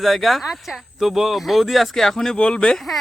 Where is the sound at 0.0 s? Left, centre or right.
Centre.